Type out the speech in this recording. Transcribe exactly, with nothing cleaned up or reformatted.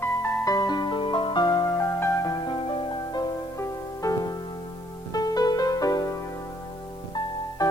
(no speech)